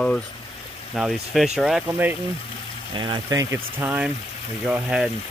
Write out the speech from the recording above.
Now these fish are acclimating, and I think it's time we go ahead and